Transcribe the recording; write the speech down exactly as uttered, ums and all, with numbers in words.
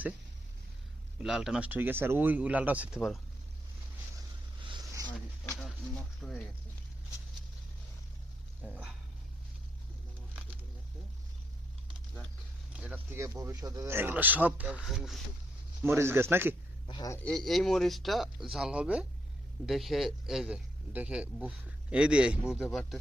লালটা নষ্ট হয়ে গেছে, আর ওই ওই লালটাও ছিঁড়তে পারো। ওটা নষ্ট হয়ে গেছে, নষ্ট হয়ে গেছে। যাক, এটার থেকে ভবিষ্যতে এগুলো সব মরিচ গাছ নাকি? হ্যাঁ, এই এই মরিচটা ঝাল হবে দেখে, এই যে দেখে এই দিয়ে বুঝতে পারতে।